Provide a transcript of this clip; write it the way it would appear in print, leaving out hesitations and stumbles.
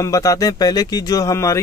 हम बताते हैं पहले कि जो हमारी।